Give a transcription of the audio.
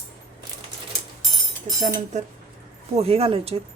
त्याच्यानंतर पोहे घालायचे.